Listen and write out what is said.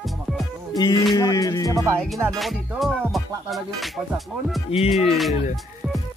Bakla to. Yung babae, ginano ko dito, bakla talaga yung kupal sa akon. Yeah.